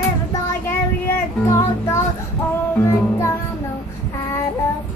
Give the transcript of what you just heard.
Dog, every dog, dog, old MacDonald had a.